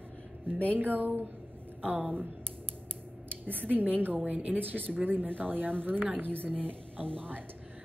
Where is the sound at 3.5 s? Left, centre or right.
Right.